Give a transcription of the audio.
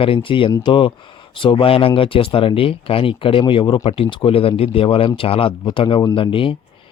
ఎంతో శోభాయనంగా చేస్తారండి. కానీ ఇక్కడేమో ఎవరు పట్టించుకోలేదండి. దేవాలయం చాలా అద్భుతంగా ఉందండి.